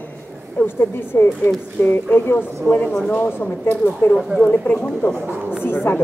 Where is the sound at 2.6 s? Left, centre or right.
Left.